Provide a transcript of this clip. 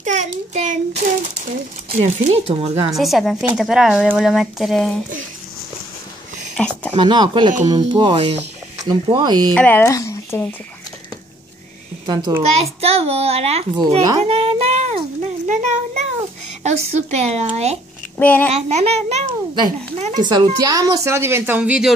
Abbiamo finito, Morgana? Sì, abbiamo finito, però volevo mettere questa. Ma no, quella è come non puoi. Non puoi. Vabbè, allora metto dentro qua. Intanto questo vola. Vola. No, no, no, no, no, no. È un supereroe. Bene. No, no, no. Dai, che salutiamo, se no diventa un video.